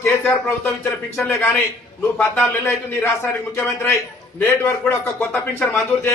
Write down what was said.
కేసీఆర్ ప్రభుత్వం ఇచ్చిన పింఛన్లే కానీ నువ్వు 14 నెలలు అవుతుంది ఈ రాష్ట్రానికి ముఖ్యమంత్రి అయి, నేటి వరకు కూడా ఒక కొత్త పింఛన్ మంజూరు.